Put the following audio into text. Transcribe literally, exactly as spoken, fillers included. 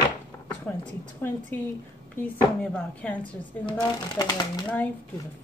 twenty twenty. Please tell me about Cancers in love for February ninth through the